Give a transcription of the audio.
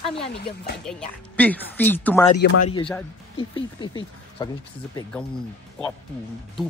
A minha amiga vai ganhar. Perfeito, Maria, Maria, já. Perfeito, perfeito. Só que a gente precisa pegar um copo do